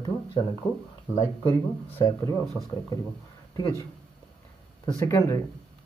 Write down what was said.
ଚ୍ୟାନେଲକୁ ଲାଇକ୍ କରିବ, ସେୟାର କରିବ ଆଉ ସବସ୍କ୍ରାଇବ୍ କରିବ। ଠିକ୍ ଅଛି। ତ ସେକେଣ୍ଡରେ।